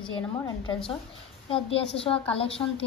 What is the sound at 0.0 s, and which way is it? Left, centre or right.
Speech, centre.